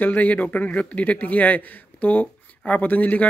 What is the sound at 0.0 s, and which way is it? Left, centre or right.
Speech, left.